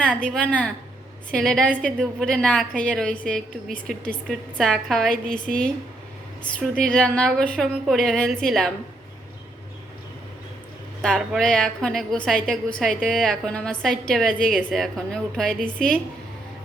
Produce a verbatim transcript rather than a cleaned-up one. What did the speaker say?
না, দিবা না। ছেলেটা আজকে দুপুরে না খাইয়ে রয়েছে, একটু বিস্কুট টিস্কুট চা খাওয়াই দিছি। শ্রুতির রান্না অবশ্য আমি করে ফেলছিলাম, তারপরে এখন গুছাইতে গুছাইতে এখন আমার চারটে বেজে গেছে, এখন উঠাই দিছি।